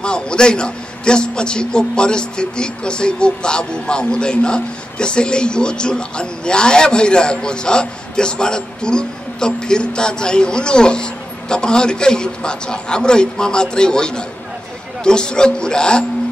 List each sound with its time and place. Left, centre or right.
0.0 s a man's voice: centre